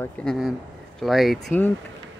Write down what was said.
Fucking July 18th.